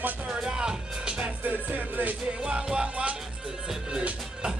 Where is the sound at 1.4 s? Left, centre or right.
Right.